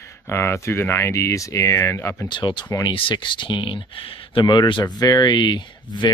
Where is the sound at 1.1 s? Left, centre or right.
Left.